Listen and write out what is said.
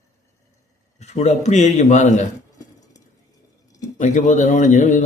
சூடு அப்படி இருக்கும் பாருங்க. வைக்க போது என்ன.